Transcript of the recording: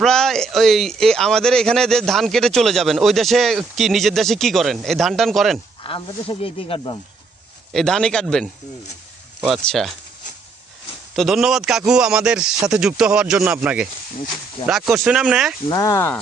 আপনারা ওই আমাদের এখানে যে ধান কেটে চলে যাবেন, ওই দেশে কি নিজের দেশে কি করেন? এই ধান টান করেন? আমরা তো সব এইটাই কাটবাম। এই ধানই কাটবেন? ও আচ্ছা, তো ধন্যবাদ কাকু আমাদের সাথে যুক্ত হওয়ার জন্য আপনাকে। রাগ করছেন আপনি? না।